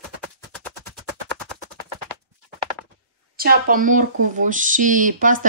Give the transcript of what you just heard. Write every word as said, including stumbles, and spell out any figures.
Ceapa, morcovul și pasta.